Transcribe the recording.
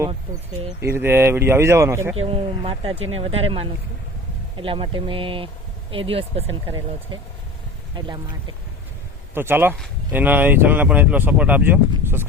નોરતું છે. એ રીતે વિડીયો આવી જવાનો છે. કેમ કે હું માતાજીને વધારે માનું છું, એટલા માટે મેં એ દિવસ પસંદ કરેલો છે, એટલા માટે. તો ચાલો, એના એ ચેનલને પણ એટલો સપોર્ટ આપજો.